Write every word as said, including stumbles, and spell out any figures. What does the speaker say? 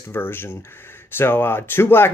Version. So uh, two black.